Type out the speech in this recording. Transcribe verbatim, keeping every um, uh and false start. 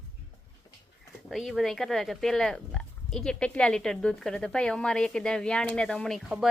તો એ બધા કરતા હતા કે પેલા એ કે કેટલા લીટર દૂધ કરે, તો ભાઈ અમારે એક દાડ વ્યાણીને તો હમણાં ખબર.